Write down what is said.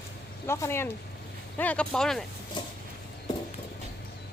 รอคะแนน นั่นน่ะกระเป๋านั่นแหละ